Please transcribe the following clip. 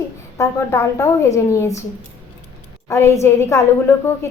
তারপর ডালটাও ভেজে নিয়েছি। আর এই যে এদিকে আলুগুলোকেও।